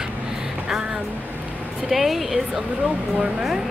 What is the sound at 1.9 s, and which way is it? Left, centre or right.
Speech, centre.